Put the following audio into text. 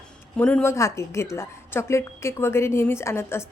म्हणून मग हा केक घेतला. चॉकलेट केक वगैरे नेहमीच आणत असते.